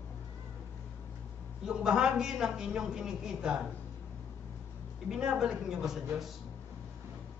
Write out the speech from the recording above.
Yung bahagi ng inyong kinikita, ibinabalik niyo ba sa Diyos?